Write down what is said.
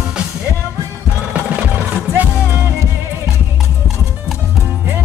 Every moment today.